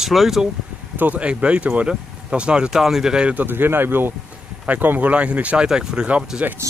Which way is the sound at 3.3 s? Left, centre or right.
Right.